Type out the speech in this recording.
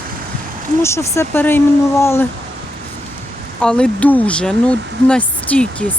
Тому що все перейменували. Але дуже, ну настільки.